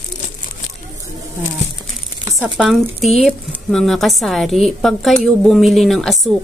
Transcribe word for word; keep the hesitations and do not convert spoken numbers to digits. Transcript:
Uh, isa pang tip, mga kasari, pag kayo bumili ng asukal,